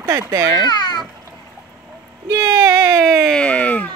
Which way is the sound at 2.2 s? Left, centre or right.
Right.